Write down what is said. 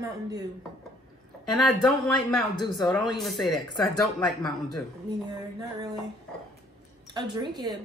Mountain Dew. And I don't like Mountain Dew, so don't even say that because I don't like Mountain Dew. Me neither. Not really. I drink it.